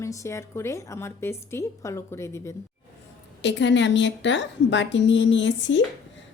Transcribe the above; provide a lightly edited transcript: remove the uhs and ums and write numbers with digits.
Share করে আমার পেজটি ফলো করে দিবেন। এখানে আমি একটা বাটি নিয়ে নিয়েছি।